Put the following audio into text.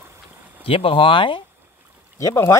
เก็บบักหอย เก็บบักหอย